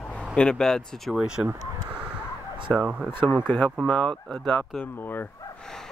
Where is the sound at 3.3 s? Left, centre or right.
Centre.